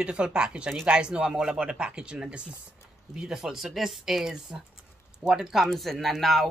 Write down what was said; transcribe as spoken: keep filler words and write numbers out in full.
Beautiful package, and you guys know I'm all about the packaging, and this is beautiful. So this is what it comes in, and now.